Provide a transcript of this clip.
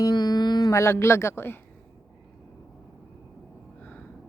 Malaglag ako eh.